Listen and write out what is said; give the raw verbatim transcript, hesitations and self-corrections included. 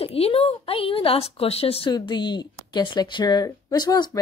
You know, I even asked questions to the guest lecturer, which was